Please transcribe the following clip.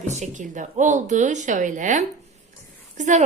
Bir şekilde oldu. Şöyle. Güzel.